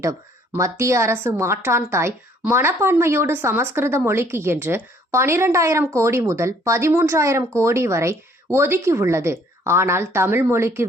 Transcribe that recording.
மத்திய அரசு மாற்றான் தாய் மனப்பான்மையோடு சமஸ்கிருத மொழிக்கு என்று 12,000 கோடி முதல் 13,000 கோடி வரை ஒதுக்கியுள்ளது. ஆனால் தமிழ் மொழிக்கு